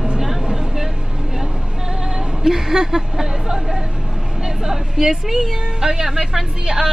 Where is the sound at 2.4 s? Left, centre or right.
Centre.